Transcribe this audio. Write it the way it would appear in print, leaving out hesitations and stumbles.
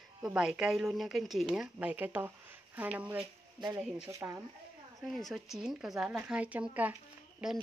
Và 7 cây luôn nha các anh chị nhé, 7 cây to 250. Đây là hình số 8. Sang hình số 9 có giá là 200k. Đơn.